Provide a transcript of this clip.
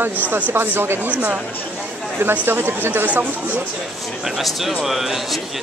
Dispensés par des organismes, le master était plus intéressant, vous trouvez? Le master, ce qui est